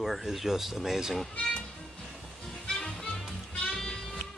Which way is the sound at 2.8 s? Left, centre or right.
Centre.